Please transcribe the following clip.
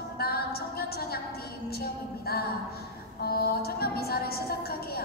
성당 청년찬양팀 최영입니다. 청년 미사를 시작하기에